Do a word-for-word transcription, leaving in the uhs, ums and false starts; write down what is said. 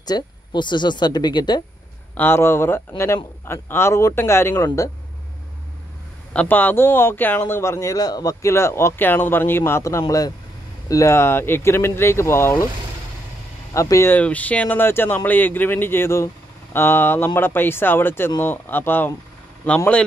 Possession certificate, R over, അങ്ങനെ ആറ് കൂട്ടം കാര്യങ്ങളുണ്ട്. അപ്പോൾ അതും ഓക്കെ ആണെന്ന് പറഞ്ഞാൽ, വക്കീൽ ഓക്കെ ആണെന്ന് പറഞ്ഞെങ്കിൽ മാത്രം നമ്മൾ എഗ്രിമെൻറ്റിലേക്ക് പോകാവുള്ളൂ. അപ്പോൾ ഈ വിഷയം എന്താണെന്ന് വെച്ചാൽ, നമ്മൾ ഈ എഗ്രിമെൻറ്റ് ചെയ്തു, നമ്മുടെ പൈസ അവിടെ ചെന്നു. അപ്പം നമ്മൾ.